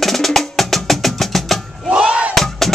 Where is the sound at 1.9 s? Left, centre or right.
Right.